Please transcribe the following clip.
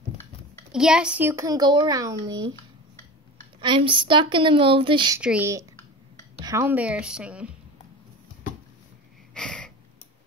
Yes, you can go around me. I'm stuck in the middle of the street. How embarrassing.